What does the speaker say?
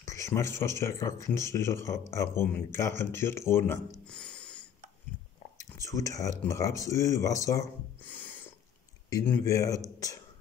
Geschmacksverstärker, künstliche Aromen, garantiert ohne. Zutaten: Rapsöl, Wasser, Invert.